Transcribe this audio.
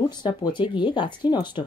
রুটসটা পচে গিয়ে গাছটি নষ্ট।